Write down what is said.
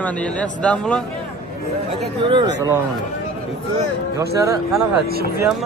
Deganlar sizdan bular? Aka, ko'ravering. Assalomu alaykum. Yoshlari qanaqa? Tishi buzganmi?